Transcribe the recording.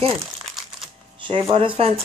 Skin. Shea butter is fantastic.